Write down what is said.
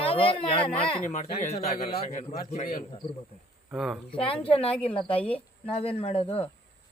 ಯಾರು ಮಾಡ್ತೀನಿ ಮಾಡ್ತೀನಿ ಹೇಳ್ತಾ ಇದ್ದಾರೆ. ಸ್ಯಾಂಕ್ಷನ್ ಆಗಿಲ್ಲ ತಾಯಿ, ನಾವೇನ್ ಮಾಡೋದು?